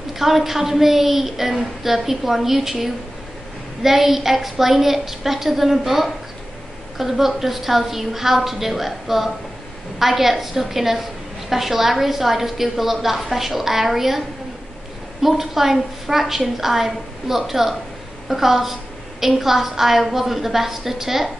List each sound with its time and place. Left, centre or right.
0.2 s a woman's voice: centre
15.2 s a woman's voice: centre